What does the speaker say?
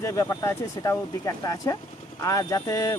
যে ব্যাপারটা আছে সেটাও দিক একটা আছে। আর যাতে